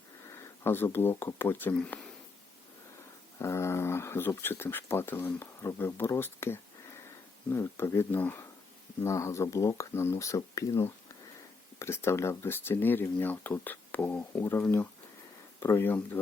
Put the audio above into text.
газоблоку, потім зубчатим шпателем робив бороздки. Ну і відповідно на газоблок наносив піну, приставляв до стіни, рівняв тут по уровню пройом.